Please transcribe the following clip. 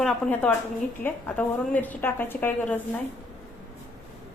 पण आपण ह्यात वाटून घेतले. आता वरून मिरची टाकायची काही गरज नाही.